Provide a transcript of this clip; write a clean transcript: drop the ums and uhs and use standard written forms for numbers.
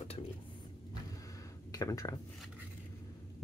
To me. Kevin Trapp.